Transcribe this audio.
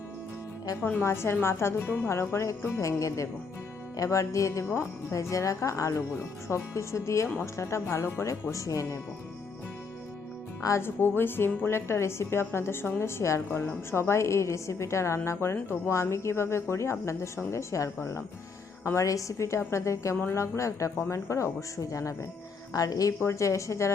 এখন মাছের মাথা দুটো ভালো করে একটু ভেঙে দেব। এবার দিয়ে দেব ভেজে রাখা আলুগুলো। সব কিছু দিয়ে মশলাটা ভালো করে কষিয়ে নেব। আজ খুবই সিম্পল একটা রেসিপি আপনাদের সঙ্গে শেয়ার করলাম। সবাই এই রেসিপিটা রান্না করেন, তবু আমি কিভাবে করি আপনাদের সঙ্গে শেয়ার করলাম। আমার রেসিপিটা আপনাদের কেমন লাগলো একটা কমেন্ট করে অবশ্যই জানাবেন। আর এই পর্যায়ে এসে যারা